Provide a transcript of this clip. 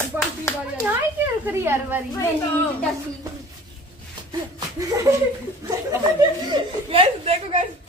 यहाँ ही क्यों करी यार बारी? गाइस देखो गाइस।